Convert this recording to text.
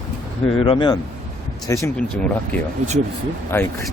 그러면 제 신분증으로 할게요. 지갑 있어요? 아니,